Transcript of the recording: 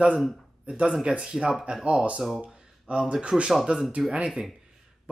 It doesn't get heat up at all. So the Crucial doesn't do anything.